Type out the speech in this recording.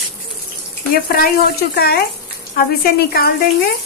ये फ्राई हो चुका है, अब इसे निकाल देंगे।